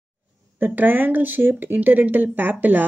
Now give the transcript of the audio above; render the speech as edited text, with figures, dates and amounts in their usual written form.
The triangle-shaped interdental papilla